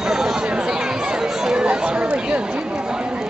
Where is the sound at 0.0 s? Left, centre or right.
Centre.